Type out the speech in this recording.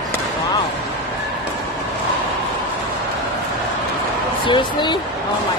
Wow. Seriously? Oh my.